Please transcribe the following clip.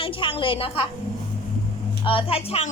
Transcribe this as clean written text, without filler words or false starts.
ช่างเลยนะคะ ถ้าช่าง